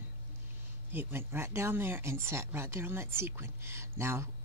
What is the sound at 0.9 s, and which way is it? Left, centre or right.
Speech, right.